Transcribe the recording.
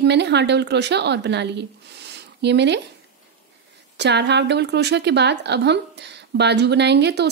मैंने half double crochet और बना लिए। ये मेरे 4 half double crochet के बाद अब हम बाजू बनाएंगे। तो।